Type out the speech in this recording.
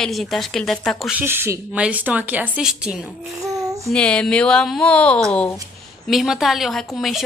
Ele, gente, acho que ele deve estar com xixi, mas eles estão aqui assistindo. Né, meu amor? Minha irmã tá ali, ó, vai comer.